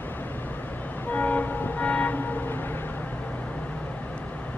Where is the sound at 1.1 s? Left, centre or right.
Left.